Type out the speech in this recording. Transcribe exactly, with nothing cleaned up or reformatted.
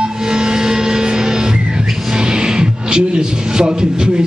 Judas fucking Priest.